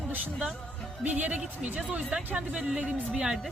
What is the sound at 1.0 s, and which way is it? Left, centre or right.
Music, right.